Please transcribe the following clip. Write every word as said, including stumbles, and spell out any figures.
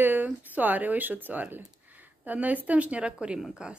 Soare, o ieșit soarele. Dar noi stăm și ne răcorim în casă.